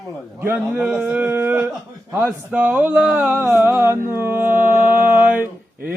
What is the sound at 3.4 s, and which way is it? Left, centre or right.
Mantra, right.